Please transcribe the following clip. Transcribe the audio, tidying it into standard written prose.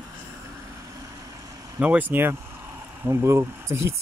Но во сне он был.